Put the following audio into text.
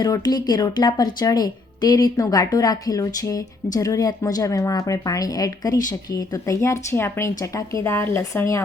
રોટલી કે રોટલા પર ચડે તે રીતનું ઘાટું રાખેલું છે. જરૂરિયાત મુજબ એમાં આપણે પાણી એડ કરી શકીએ. તો તૈયાર છે આપણી ચટાકેદાર લસણિયા.